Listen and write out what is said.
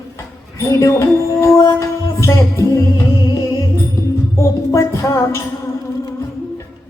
ให้ดวงเศรษฐี อุปถัมภ์